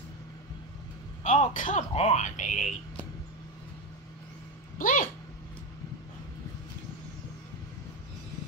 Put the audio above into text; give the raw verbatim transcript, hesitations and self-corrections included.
Oh, come on, matey. Blue.